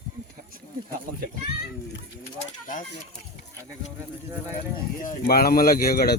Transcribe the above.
बाळा मला घे गड्या.